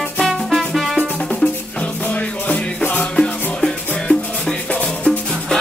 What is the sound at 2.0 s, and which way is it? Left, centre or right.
Music, left.